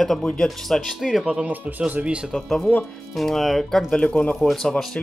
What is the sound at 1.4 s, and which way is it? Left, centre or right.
Speech, right.